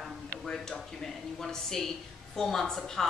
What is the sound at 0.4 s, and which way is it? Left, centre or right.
A woman's voice, centre.